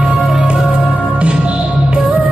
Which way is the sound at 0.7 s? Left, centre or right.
Right.